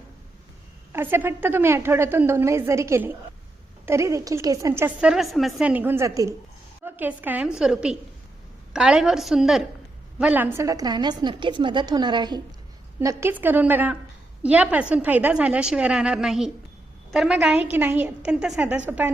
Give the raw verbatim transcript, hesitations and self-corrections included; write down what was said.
असे फक्त तुम्ही आठवड्यातून दोन वेळेस जरी केले तरी देखील केसांच्या सर्व समस्या निघून जातील व केस कायमस्वरूपी काळेभोर, सुंदर व लांबसडक राहण्यास नक्कीच मदत होणार आहे. नक्कीच करून बघा, यापासून फायदा झाल्याशिवाय राहणार नाही. तर मग आहे की नाही अत्यंत साधा सोपा.